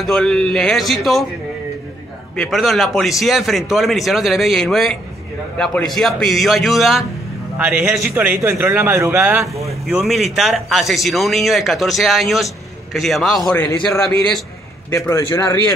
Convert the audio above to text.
Cuando el ejército, perdón, la policía enfrentó al miliciano del M-19, la policía pidió ayuda al ejército, el ejército entró en la madrugada y un militar asesinó a un niño de 14 años que se llamaba Jorge Eliécer Ramírez, de profesión arriero.